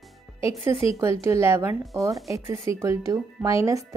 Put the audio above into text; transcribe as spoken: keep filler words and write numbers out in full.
X is equal to eleven or x is equal to minus.